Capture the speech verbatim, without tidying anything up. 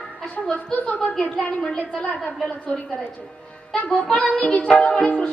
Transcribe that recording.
अशा वस्तू सोबत घेतल्या आणि म्हणले, चला, आता आपल्याला चोरी करायची. त्या गोपाळांनी विचारलं म्हणे.